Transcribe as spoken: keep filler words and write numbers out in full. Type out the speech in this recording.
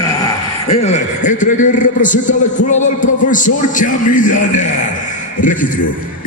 El entregue representa la escuela del profesor Kamidana. Registro.